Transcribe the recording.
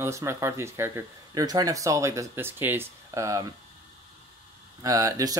Melissa McCarthy's character, they were trying to solve like this case. There's